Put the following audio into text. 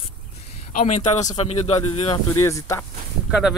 Aumentar a nossa família do ADD Natureza e tá cada vez.